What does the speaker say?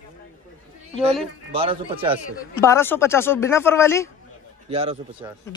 ये वाली 1250 है। 1250। और बिना फर वाली? 1150।